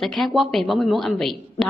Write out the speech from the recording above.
Sẽ khái quát về 41 âm vị. Đó.